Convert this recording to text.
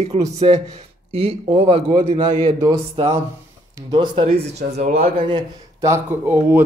Cikluse i ova godina je dosta, dosta rizična za ulaganje, tako ovu.